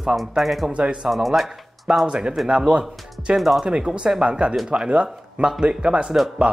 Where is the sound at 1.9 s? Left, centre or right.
Right.